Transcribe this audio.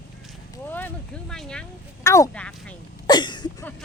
โอ้ยมึงถือมาหยัง เอ้า ดาบให้